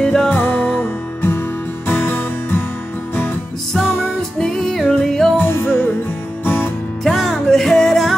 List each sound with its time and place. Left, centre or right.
0.0 s music: centre
0.4 s music: left
3.8 s music: left
4.4 s music: centre
5.4 s music: left
7.1 s music: centre